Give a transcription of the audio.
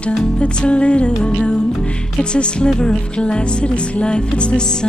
It's a little alone. It's a sliver of glass, it is life, it's the sun.